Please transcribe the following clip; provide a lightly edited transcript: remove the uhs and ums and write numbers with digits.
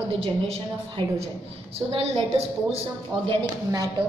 The generation of hydrogen. So now let us pour some organic matter.